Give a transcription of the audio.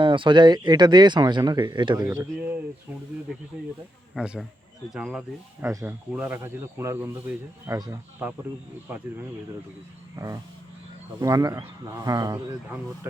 সোজা এটা দিয়েই সমাইছে নাকি এটা দিয়ে? এটা দিয়ে সুঁট দিয়ে দেখেছে এটা। আচ্ছা। সেই জানলা দিয়ে। আচ্ছা। কুড়া রাখা ছিল, কুড়ার গন্ধ পেয়েছে। আচ্ছা। তারপরে প্রাচীর ভেঙে ভেতরে ঢুকেছে। ও। তারপরে মানে হ্যাঁ। তারপরে ধান ঘরটা।